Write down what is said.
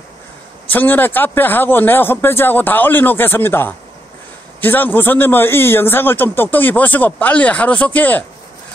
청년의 카페하고 내 홈페이지하고 다 올려놓겠습니다. 기장 군수님은 이 영상을 좀 똑똑히 보시고 빨리 하루속히.